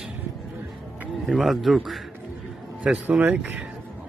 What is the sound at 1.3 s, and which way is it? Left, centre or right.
Speech, centre.